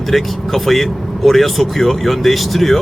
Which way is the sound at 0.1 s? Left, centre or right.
Centre.